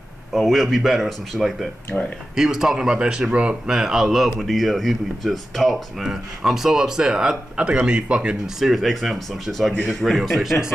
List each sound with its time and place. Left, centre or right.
0.3 s speech: centre
1.9 s speech: centre
2.3 s speech: centre
8.5 s speech: centre